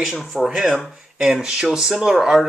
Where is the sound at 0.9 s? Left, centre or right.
Centre.